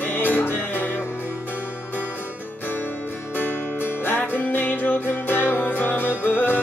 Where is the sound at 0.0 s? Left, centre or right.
Left.